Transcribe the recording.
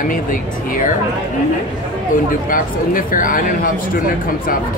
Miami liegt hier und du brauchst ungefähr 1,5 Stunden, kommst auf.